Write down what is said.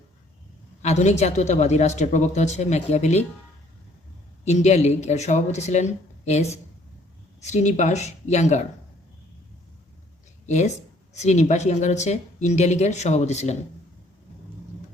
আধুনিক জাতীয়তাবাদী রাষ্ট্রের প্রবক্তা হচ্ছে ম্যাকিয়াভেলি। ইন্ডিয়া লীগ এর সভাপতি ছিলেন S Srinivas younger. S Srinivas younger হচ্ছে ইন্ডিয়া লীগের সভাপতি ছিলেন।